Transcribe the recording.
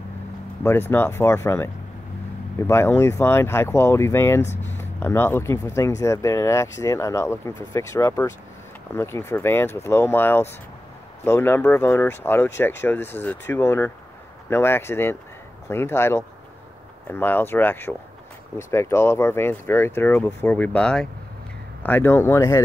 But it's not far from it. We buy only find high quality vans. I'm not looking for things that have been in an accident. I'm not looking for fixer-uppers. I'm looking for vans with low miles, low number of owners. AutoCheck shows this is a 2-owner, no accident, clean title, and miles are actual. We inspect all of our vans very thorough before we buy. I don't want a headache.